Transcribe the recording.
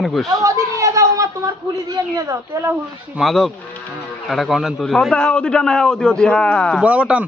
ওদিক নিয়ে যাও, আমার তোমার খুলি দিয়ে নিয়ে যাও তেলা। মাধব, একটা কন্টেন্ট তৈরি। হ্যাঁ, ওদি টানা, হ্যাঁ, ওদি ওদি, হ্যাঁ। বরাবর টান।